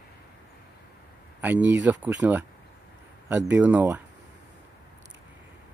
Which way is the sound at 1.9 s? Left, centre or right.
Centre.